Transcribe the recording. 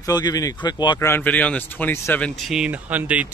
Phil giving you a quick walk around video on this 2017 Hyundai